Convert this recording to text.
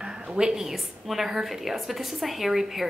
Whitney's, one of her videos, but this is a Harry Perry.